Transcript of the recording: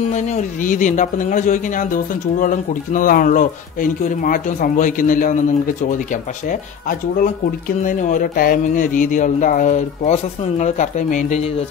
ഒരു രീതിയുണ്ട്. അപ്പോൾ നിങ്ങൾ ചോദിക്കും, ഞാൻ ദിവസം ചൂടുവെള്ളം കുടിക്കുന്നതാണല്ലോ, എനിക്കൊരു മാറ്റവും സംഭവിക്കുന്നില്ല എന്ന് നിങ്ങൾക്ക് ചോദിക്കാം. പക്ഷേ ആ ചൂടുവെള്ളം കുടിക്കുന്നതിന് ഓരോ ടൈമിങ് രീതികളുണ്ട്. ആ ഒരു പ്രോസസ്സ് നിങ്ങൾ കറക്റ്റായി മെയിൻറ്റെയിൻ ചെയ്ത്.